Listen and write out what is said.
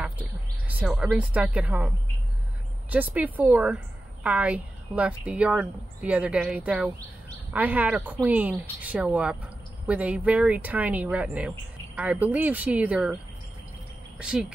Have to. So I've been stuck at home. Just before I left the yard the other day, though, I had a queen show up with a very tiny retinue. I believe she